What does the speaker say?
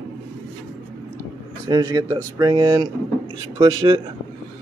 As soon as you get that spring in, just push it.